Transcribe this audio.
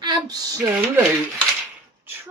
Absolute.